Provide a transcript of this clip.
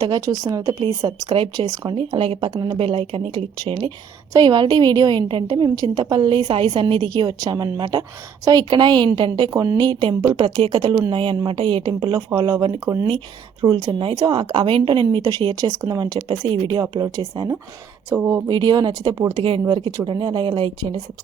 కొత్తగా చూస్తున్నట్లయితే please subscribe చేసుకోండి. అలాగే పక్కన బెల్ ఐకాన్ని క్లిక్ చేయండి. సో ఇవాళ వీడియో ఏంటంటే మేము చింతపల్లి సాయి సన్నిధికి వచ్చామన్నమాట. సో ఇక్కడ ఏంటంటే కొన్ని టెంపుల్ ప్రత్యేకతలు ఉన్నాయి అన్నమాట. ఏ టెంపుల్లో ఫాలో అవ్వని కొన్ని రూల్స్ ఉన్నాయి. సో అవేంటో నేను మీతో షేర్ చేసుకుందామని చెప్పేసి ఈ వీడియో అప్లోడ్ చేశాను. సో వీడియో నచ్చితే పూర్తిగా ఎండ్ వరకు చూడండి. అలాగే లైక్ చేయండి, సబ్స్క్రైబ్.